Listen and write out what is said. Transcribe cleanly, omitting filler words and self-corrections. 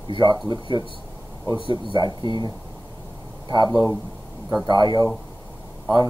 Jacques Lipchitz, Osip Zadkine, Pablo Gargallo,